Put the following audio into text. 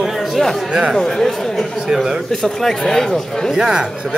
Ja, dat kan me voorstellen. Dat is heel leuk. Is dat gelijk vereeuwigd? Hè? Ja, geweldig.